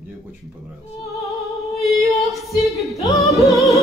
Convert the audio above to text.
Мне очень понравился. Я всегда.